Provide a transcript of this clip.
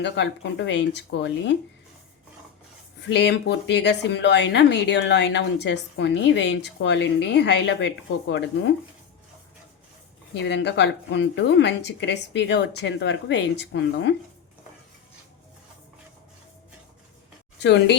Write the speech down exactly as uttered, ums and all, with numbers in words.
కలుపుకుంటూ వేయించుకోవాలి. ఫ్లేమ్ పూర్తిగా సిమ్లో అయినా మీడియంలో అయినా ఉంచేసుకొని వేయించుకోవాలండి, హైలో పెట్టుకోకూడదు. ఈ విధంగా కలుపుకుంటూ మంచి క్రిస్పీగా వచ్చేంత వరకు వేయించుకుందాం. చూడండి.